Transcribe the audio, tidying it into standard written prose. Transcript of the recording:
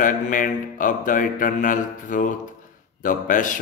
Fragment of the eternal truth, the passion.